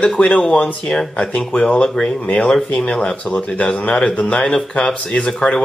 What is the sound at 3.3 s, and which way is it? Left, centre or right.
Speech, left.